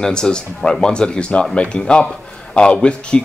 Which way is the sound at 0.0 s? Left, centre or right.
Centre.